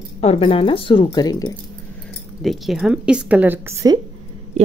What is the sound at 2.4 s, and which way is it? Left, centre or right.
A woman's voice, centre.